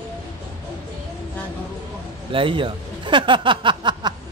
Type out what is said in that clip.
Nganggo rukuh. Lah iya.